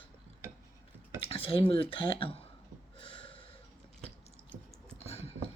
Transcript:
ใช้มือแทะเอา